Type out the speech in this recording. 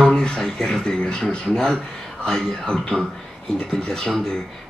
Hay guerras de liberación nacional, hay autoindependización de